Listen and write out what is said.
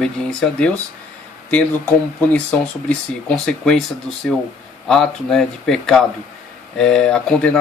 Obediência a Deus, tendo como punição sobre si, consequência do seu ato, né, de pecado, a condenação.